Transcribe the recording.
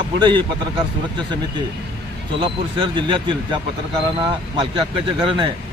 पुढेही पत्रकार सुरक्षा समिती सोलापूर शहर जिल्ह्यातील ज्या पत्रकारांना मालकी हक्काचे घर नाही.